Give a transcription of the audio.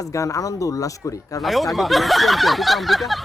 গান আনন্দ উল্লাস করি, কারণ আজকে আর্জেন্টিনা চ্যাম্পিয়ন কোপা আমেরিকা।